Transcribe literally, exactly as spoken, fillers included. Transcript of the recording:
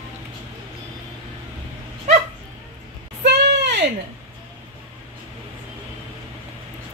Son!